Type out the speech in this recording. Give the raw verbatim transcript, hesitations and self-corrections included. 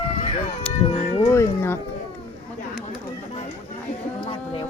โอ้ยเนาะ